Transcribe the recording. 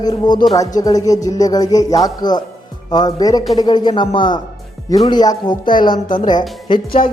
ಆಗಿರ್ಬೋದು, ರಾಜ್ಯಗಳಿಗೆ, ಜಿಲ್ಲೆಗಳಿಗೆ ಯಾಕೆ ಬೇರೆ ಕಡೆಗಳಿಗೆ ನಮ್ಮ ಈರುಳ್ಳಿ ಯಾಕೆ ಹೋಗ್ತಾ ಇಲ್ಲ ಅಂತಂದರೆ ಹೆಚ್ಚಾಗಿ.